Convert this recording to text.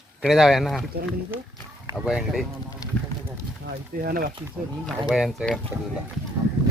इकडे जाऊया ना अभय अंगडी, अभय यांच्या गणपतीला.